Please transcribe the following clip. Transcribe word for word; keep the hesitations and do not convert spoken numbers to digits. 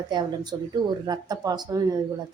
தேவையில்லைன்னு சொல்லிட்டு ஒரு ரத்த பாசம் இவ்வளோ.